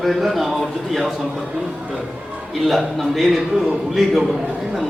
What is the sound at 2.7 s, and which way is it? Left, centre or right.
A man's voice, centre.